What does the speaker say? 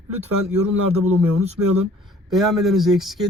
Lütfen yorumlarda bulunmayı unutmayalım. Beğenmelerinizi eksik